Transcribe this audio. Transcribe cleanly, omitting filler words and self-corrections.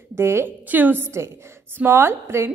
Day Tuesday. Small print.